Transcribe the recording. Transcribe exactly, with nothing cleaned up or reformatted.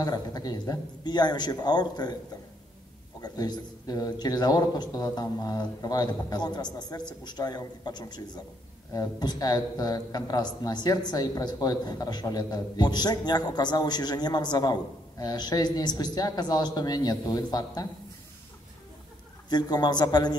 Так и есть, да? Wbijają się w aortę, tam ogarniają То есть э, через аорту что-то там э, открывают и показывают. Kontrast na serce puszczają i patrzą, czy jest zawał. Э, Пускают э, контраст на сердце, и происходит, хорошо ли это двигается. Po trzech dniach okazało się, że nie mam zawału, Э, Шесть дней спустя оказалось, что у меня нету инфаркта, tylko mam zapalenie.